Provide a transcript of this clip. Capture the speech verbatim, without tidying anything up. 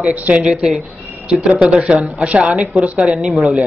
Exchange येथे चित्रप्रदर्शन अशा अनेक पुरस्कार यांनी मिळवले.